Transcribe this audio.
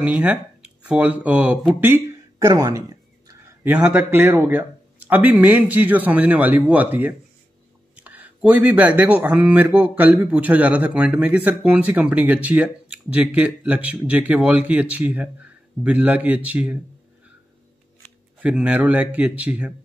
करनी है, fall putty करवानी है। यहां तक क्लियर हो गया। अभी मेन चीज जो समझने वाली वो आती है, कोई भी बैग देखो, हम मेरे को कल भी पूछा जा रहा था कमेंट में कि सर कौन सी कंपनी की अच्छी है, जेके लक्ष्मी, जेके वॉल की अच्छी है, बिरला की अच्छी है, फिर नेरोलैक की अच्छी है।